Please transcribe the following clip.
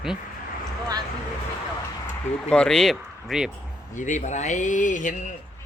เมื่อวานพี่รีบไปจอด ก็รีบรีบ รีบอะไรเห็น